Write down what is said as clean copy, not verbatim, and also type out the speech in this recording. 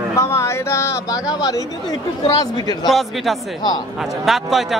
মামা এটা বাঘাবাড়ি, কিন্তু একটু ক্রস বিটের। ক্রস বিট আছে। হ্যাঁ। আচ্ছা, দাঁত কয়টা?